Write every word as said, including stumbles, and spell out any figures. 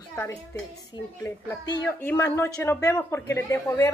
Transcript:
Este simple platillo y más noche nos vemos porque les dejo ver.